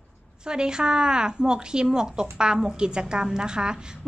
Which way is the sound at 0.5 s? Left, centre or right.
Right.